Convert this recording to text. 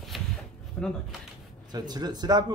これなんだっけ？それスラブ。